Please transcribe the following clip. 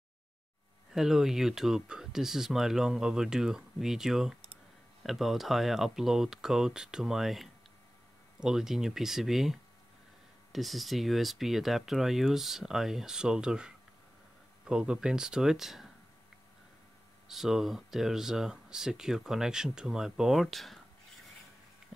Hello YouTube, this is my long overdue video about how I upload code to my OLEDiUNO PCB. This is the USB adapter I use. I solder pogo pins to it, so there's a secure connection to my board.